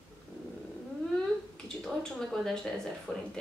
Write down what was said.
Kicsit olcsó megoldás, de 1000 forintért.